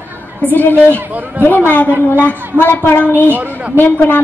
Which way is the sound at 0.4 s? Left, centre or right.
Left.